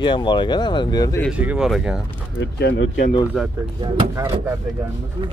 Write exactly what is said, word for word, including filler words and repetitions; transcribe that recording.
Ham bor ekan, mana bu yerda eshigi bor ekan. O'tgan o'tganda o'zi aytgan, deganmisiz?